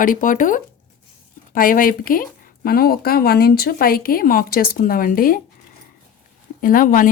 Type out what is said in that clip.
Body part పై వైపుకి మనం ఒక 1 ఇంచు పైకి మార్క్ చేసుకుందామండి. ఇలా 1.